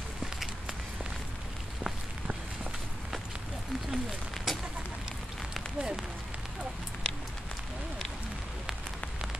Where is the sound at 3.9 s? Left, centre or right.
Centre.